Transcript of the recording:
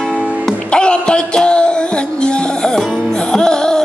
A la pequeña.